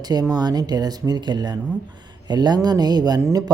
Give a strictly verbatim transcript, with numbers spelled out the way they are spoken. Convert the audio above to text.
ఏమో అని టెర్రస్ మీదకి వెళ్ళాను. వెళ్ళంగానే ఇవన్నీ.